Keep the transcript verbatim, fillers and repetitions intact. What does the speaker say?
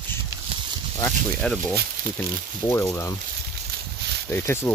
Are actually edible. You can boil them. They taste a little